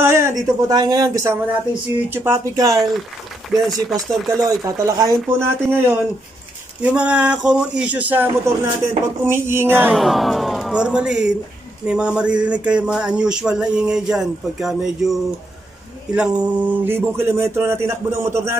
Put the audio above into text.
Ayan, dito po tayo ngayon. Kasama natin si Chupapi Carl, then si Pastor Kaloy. Tatalakayin po natin ngayon yung mga common issues sa motor natin pag umiingay. Normally, may mga maririnig kayo mga unusual na ingay dyan pagka medyo ilang libong kilometro na tinakbo ng motor natin.